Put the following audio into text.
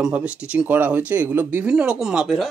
এরকমভাবে স্টিচিং করা হয়েছে। এগুলো বিভিন্ন রকম মাপের হয়।